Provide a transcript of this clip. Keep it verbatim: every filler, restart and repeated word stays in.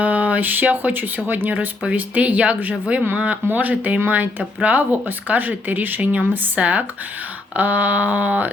Ще хочу сьогодні розповісти, як же ви можете і маєте право оскаржити рішення МСЕК.